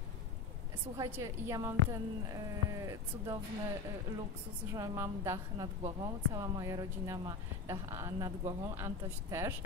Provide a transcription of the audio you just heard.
Słuchajcie, ja mam ten cudowny luksus, że mam dach nad głową. Cała moja rodzina ma dach nad głową, Antoś też.